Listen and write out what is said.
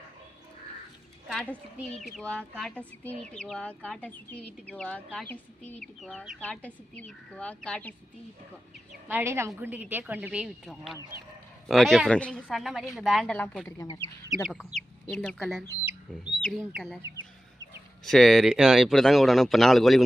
காட்டை சுற்றி வீட்டுக்கு வா, காட்டை சுற்றி வீட்டுக்கு வா, காட்டை சுற்றி வீட்டுக்கு வா, காட்டை சுற்றி வீட்டுக்கு வா, காட்டை சுற்றி வீட்டுக்கு வா, காட்டை சுற்றி வீட்டுக்கு வா. மறுபடியும் நம்ம குண்டுக்கிட்டே கொண்டு போய் விட்டுருவோம். வாங்க. ஓகே ஃப்ரெண்ட்ஸ், நீங்கள் சொன்ன மாதிரி இந்த பேண்டெல்லாம் போட்டிருக்கேன் பாருங்க. இந்த பக்கம் yellow colour, green colour. சரி, இப்படி தாங்க விடணும். இப்போ 4 கோழி.